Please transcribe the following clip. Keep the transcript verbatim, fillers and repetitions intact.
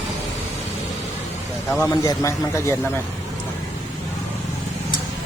แต่ถามว่ามันเย็นไหมมันก็เย็นนะแม่